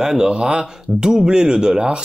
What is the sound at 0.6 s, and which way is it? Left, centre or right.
Speech, centre.